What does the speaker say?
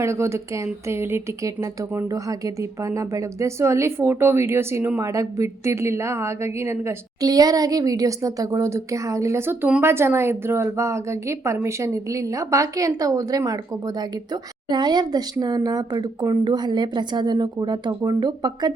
ಬೆಳಗೋದಕ್ಕೆ ಅಂತ ಹೇಳಿ ಟಿಕೆಟ್ನ ತಗೊಂಡು ಹಾಗೆ ದೀಪನ ಬೆಳಗ್ದೆ. ಸೊ ಅಲ್ಲಿ ಫೋಟೋ ವೀಡಿಯೋಸ್ ಏನೂ ಮಾಡೋಕ್ಕೆ ಬಿಡ್ತಿರ್ಲಿಲ್ಲ. ಹಾಗಾಗಿ ನನಗೆ ಅಷ್ಟು ಕ್ಲಿಯರಾಗಿ ವೀಡಿಯೋಸ್ನ ತಗೊಳ್ಳೋದಕ್ಕೆ ಆಗಲಿಲ್ಲ. ಸೊ ತುಂಬ ಜನ ಇದ್ದರು ಅಲ್ವಾ, ಹಾಗಾಗಿ ಪರ್ಮಿಷನ್ ಇರಲಿಲ್ಲ. ಬಾಕಿ ಅಂತ ಹೋದರೆ ಮಾಡ್ಕೋಬೋದಾಗಿತ್ತು. ರಾಯರ ದರ್ಶನನ ಪಡ್ಕೊಂಡು ಅಲ್ಲೇ ಪ್ರಸಾದನೂ ಕೂಡ ತಗೊಂಡು ಪಕ್ಕದ.